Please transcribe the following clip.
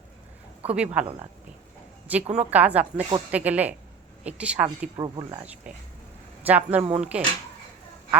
খুবই ভালো লাগবে। যে কোনো কাজ আপনি করতে গেলে একটি শান্তি প্রফুল্ল আসবে, যা আপনার মনকে।